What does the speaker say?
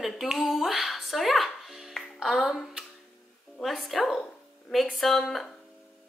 To do. So yeah, let's go make some.